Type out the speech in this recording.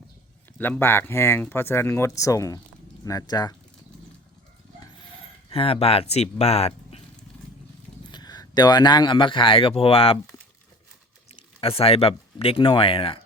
ลำบากแฮง เพราะฉะนั้นงดส่งนะจ๊ะ 5 บาท 10 บาท แต่ว่านางเอามาขายก็เพราะว่าอาศัยแบบเด็กน้อยน่ะ